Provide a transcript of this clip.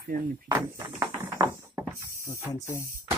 Pen if you do or pencil.